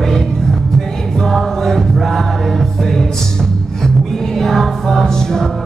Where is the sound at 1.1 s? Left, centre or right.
Centre.